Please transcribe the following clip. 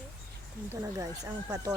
Ito na guys, ang patola.